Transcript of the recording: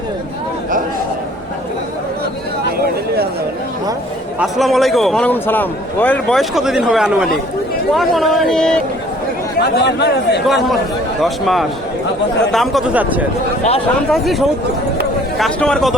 আসসালামু আলাইকুম। ওয়ালাইকুম সালাম। ওর বয়স কতদিন হবে আনুমানিক? বয়স আনুমানিক 10 মাস। 10 মাস। এটার দাম কত যাচ্ছে? দাম চাচ্ছি 70। কাস্টমার কত?